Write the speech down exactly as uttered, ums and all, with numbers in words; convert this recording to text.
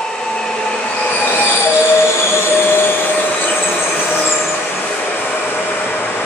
(no speech)